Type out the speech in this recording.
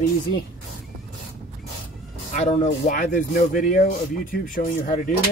Easy. I don't know why there's no video of YouTube showing you how to do